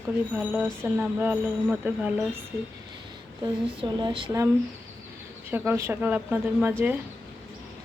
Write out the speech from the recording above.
করি ভালো আছেন, আমরা আল্লাহর রহমতে ভালো আছি। তো চলে আসলাম সকাল সকাল আপনাদের মাঝে।